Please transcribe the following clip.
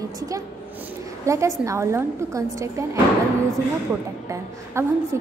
ठीक है। Let us now learn to construct an angle using a protractor. अब हम।